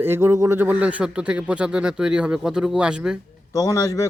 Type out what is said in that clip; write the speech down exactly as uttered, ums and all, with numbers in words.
এই গরুগুলো যে বললেন সত্তর থেকে পঁচাত্তর দিনে তৈরি হবে, কতটুকু আসবে? তখন আসবে।